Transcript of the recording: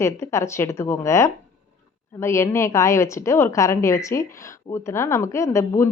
சேர்த்து கரைச்சி எடுத்துக்கோங்க. அது மாதிரி எண்ணெயை காய வச்சுட்டு ஒரு கரண்டியை வச்சு ஊற்றுனா நமக்கு இந்த பூந்தி.